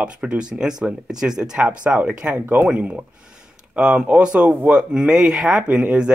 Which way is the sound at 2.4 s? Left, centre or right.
Right.